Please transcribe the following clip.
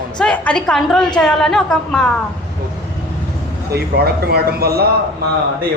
So అది control చేయాలని ఒక మా సో ఈ ప్రోడక్ట్ వాడటం వల్ల మా అంటే.